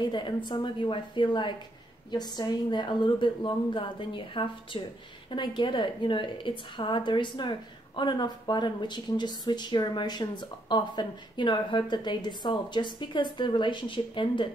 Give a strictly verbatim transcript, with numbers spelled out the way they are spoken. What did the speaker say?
There. And some of you, I feel like you're staying there a little bit longer than you have to. And I get it, you know, it's hard. There is no on and off button which you can just switch your emotions off and, you know, hope that they dissolve. Just because the relationship ended.